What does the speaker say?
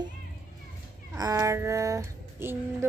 ᱟᱨ ᱤᱧ ᱫᱚ।